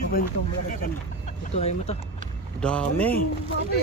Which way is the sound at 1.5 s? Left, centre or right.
Left.